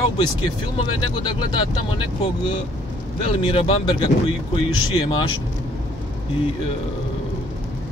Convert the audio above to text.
Kaubojske filmove nego da gleda tamo nekog Velimira Bamberga koji šije mašnu. I